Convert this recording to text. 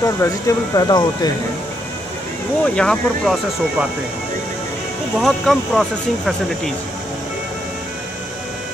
और वेजिटेबल पैदा होते हैं वो यहाँ पर प्रोसेस हो पाते हैं, तो बहुत कम प्रोसेसिंग फैसिलिटीज़।